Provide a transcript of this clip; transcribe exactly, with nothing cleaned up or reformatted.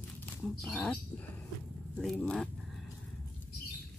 Empat, lima.